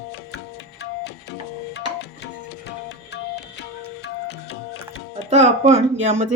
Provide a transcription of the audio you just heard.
आता आपण यामध्ये